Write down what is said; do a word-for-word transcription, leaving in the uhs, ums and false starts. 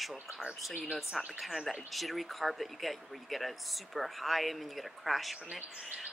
Carb. So you know it's not the kind of that jittery carb that you get where you get a super high and then you get a crash from it.